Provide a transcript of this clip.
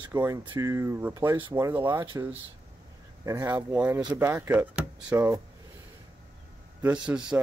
Going to replace one of the latches and have one as a backup. So this is